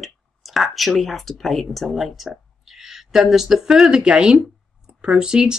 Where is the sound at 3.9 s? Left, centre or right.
Centre.